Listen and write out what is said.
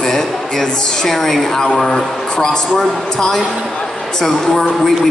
It is sharing our crossword time. So we